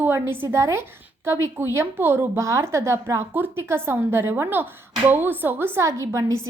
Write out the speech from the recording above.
ವರ್ಣಿಸಿದ್ದಾರೆ. ಕವಿ ಕುವೆಂಪು ಅವರು ಭಾರತದ ಪ್ರಾಕೃತಿಕ ಸೌಂದರ್ಯವನ್ನು ಬಹು ಸೊಗಸಾಗಿ ಬಣ್ಣಿಸಿದ್ದಾರೆ.